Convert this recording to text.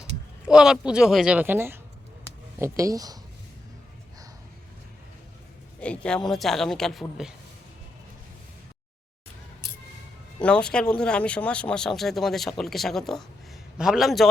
ও আমার পুজো হয়ে যাবে এখানে এতেই। এইটা মনে হচ্ছে আগামীকাল ফুটবে। নমস্কার বন্ধুরা, আমি সোমা, সোমার সংসারে তোমাদের সকলকে স্বাগত। ভাবলাম জল।